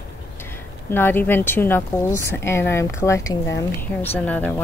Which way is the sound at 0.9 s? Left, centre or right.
Centre.